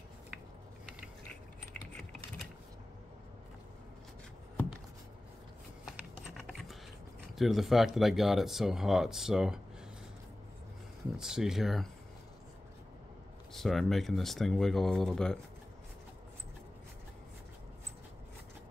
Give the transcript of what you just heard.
Due to the fact that I got it so hot. So let's see here. Sorry, I'm making this thing wiggle a little bit.